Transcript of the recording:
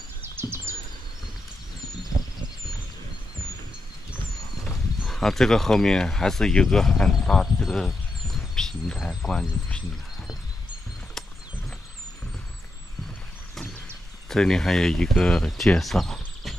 它这个后面还是有个很大的这个平台，观景平台。这里还有一个介绍。